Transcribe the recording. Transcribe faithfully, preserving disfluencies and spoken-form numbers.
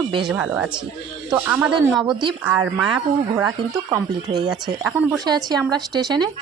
বেশ ভালো আছি। তো আমাদের নবদ্বীপ আর মায়াপুর ঘোরা কিন্তু কমপ্লিট হয়ে গেছে। এখন বসে আছি আমরা স্টেশনে।